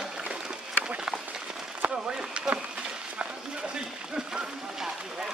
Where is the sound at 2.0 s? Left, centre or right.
Right.